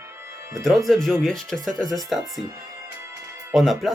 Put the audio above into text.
W drodze wziął jeszcze setę ze stacji. O na plac.